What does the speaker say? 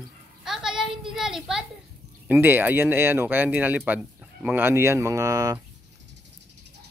Ah, kaya hindi nalipad? Hindi, ayan ay ano, kaya hindi nalipad. Mga ano yan, mga.